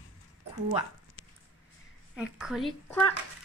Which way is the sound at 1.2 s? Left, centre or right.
Left.